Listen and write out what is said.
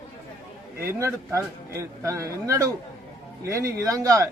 ఎన్నడూ లేని విధంగా.